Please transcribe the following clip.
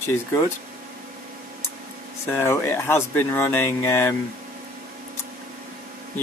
Is good. So it has been running.